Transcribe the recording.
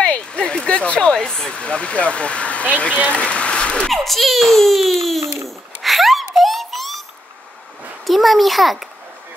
Great. Good choice. Now be careful. Thank you. Gee! Hi, baby. Give mommy a hug.